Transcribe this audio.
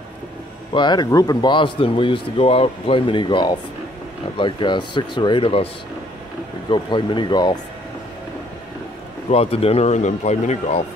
Well, I had a group in Boston. We used to go out and play mini golf. I had like 6 or 8 of us. We'd go play mini golf. Go out to dinner and then play mini golf.